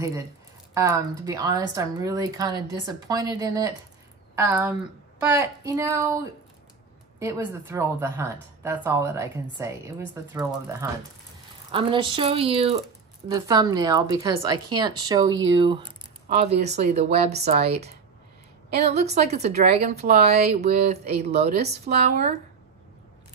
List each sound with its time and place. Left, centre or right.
0.7 s speech: centre